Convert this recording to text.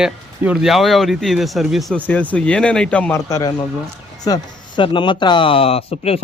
ಇವ್ರದ್ದು ಯಾವ ಯಾವ ರೀತಿ ಇದೆ ಸರ್ವಿಸು, ಸೇಲ್ಸು, ಏನೇನು ಐಟಮ್ ಮಾರ್ತಾರೆ ಅನ್ನೋದು ಸರ್. ಸರ್, ನಮ್ಮ ಹತ್ರ ಸುಪ್ರೀಂ.